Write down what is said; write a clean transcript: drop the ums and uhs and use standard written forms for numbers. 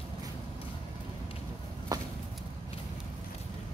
(no speech)